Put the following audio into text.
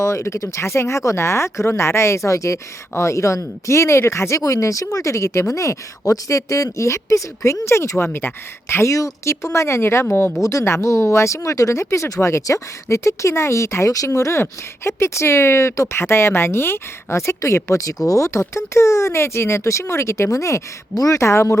이렇게 좀 자생하거나 그런 나라에서 이제 이런 DNA를 가지고 있는 식물들이기 때문에 어찌됐든 이 햇빛을 굉장히 좋아합니다. 다육이뿐만이 아니라 뭐 모든 나무와 식물들은 햇빛을 좋아하겠죠. 근데 특히나 이 다육식물은 햇빛을 또 받아야만이 색도 예뻐지고 더 튼튼해지는 또 식물이기 때문에 물 다음으로.